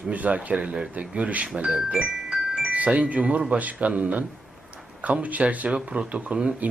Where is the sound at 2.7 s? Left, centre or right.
Right.